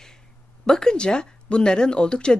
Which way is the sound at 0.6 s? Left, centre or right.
Centre.